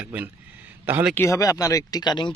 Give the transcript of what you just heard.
রাখবেন। তাহলে কি হবে, আপনার একটি কাটিং।